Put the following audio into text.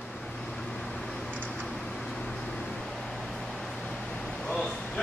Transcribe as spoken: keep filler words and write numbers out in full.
Roll.